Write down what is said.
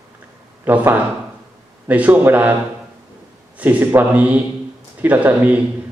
เราฝาก ในช่วงเวลา 40 วันนี้ที่เราจะมี